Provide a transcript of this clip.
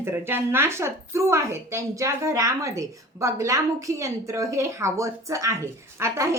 ज्यांना शत्रू आहेत त्यांच्या घरामध्ये बगलामुखी यंत्र हे हवंच आहे. आता हे.